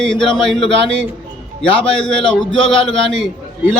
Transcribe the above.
ఇందిరమ్మ ఇండ్లు కానీ, 55,000 ఉద్యోగాలు కానీ ఇలా.